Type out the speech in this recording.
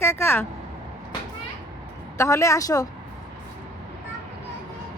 একা? তাহলে আসো।